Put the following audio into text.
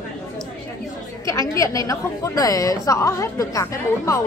Cái ánh điện này nó không có để rõ hết được cả cái bốn màu.